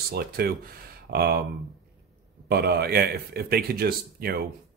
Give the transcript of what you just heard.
slick too. But yeah, if they could just, you know,